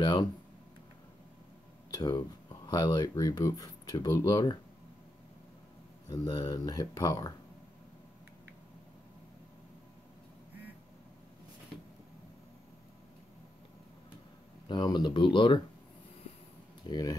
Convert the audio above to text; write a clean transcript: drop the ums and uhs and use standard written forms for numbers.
Down to highlight reboot to bootloader, and then hit power. Now I'm in the bootloader. You're going to